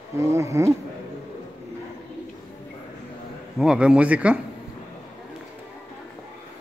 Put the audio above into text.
Nu avem muzică?